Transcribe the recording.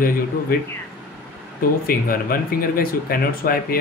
YouTube with two finger. One finger guys you cannot swipe here.